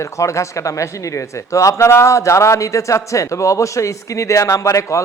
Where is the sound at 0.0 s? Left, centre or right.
Left.